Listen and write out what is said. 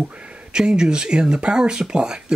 changes in the power supply.